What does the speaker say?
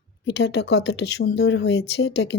পিঠাটা কতটা সুন্দর হয়েছে এটা।